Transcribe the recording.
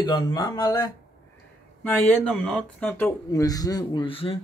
Wygląd mam, ale na jedną noc, no to ulży, ulży.